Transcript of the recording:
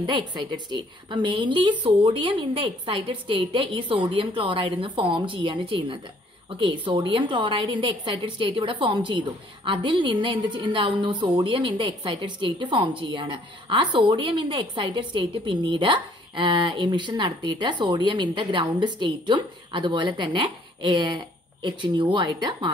The excited state. അപ്പൊ mainly sodium in the excited state ഈ sodium chloride നിന്ന് form ചെയ്യാണ് ചെയ്യുന്നത്. Okay, sodium chloride in the excited state ഇവിടെ form ചെയ്തു. അതിൽ നിന്ന് എന്താവുന്നു? Sodium in the excited state form ചെയ്യാണ്. ആ sodium in the excited state പിന്നീട് എമിഷൻ നടത്തിയിട്ട് sodium in the ground സ്റ്റേറ്റും അതുപോലെ തന്നെ എച്ച് ന്യൂ ആയിട്ട്.